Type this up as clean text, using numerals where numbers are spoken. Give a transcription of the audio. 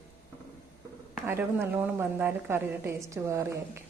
അരവ് നല്ലോണം വെന്താൽ കറിയുടെ ടേസ്റ്റ് വേറെ ആയിരിക്കും.